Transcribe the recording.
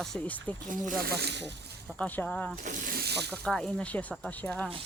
Kasi stick yung nilabas ko. Saka siya, pagkakain na siya, saka siya.